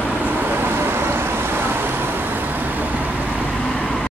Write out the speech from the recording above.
(no speech)